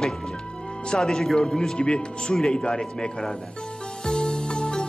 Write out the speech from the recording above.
Bile. Sadece gördüğünüz gibi suyla idare etmeye karar verdik.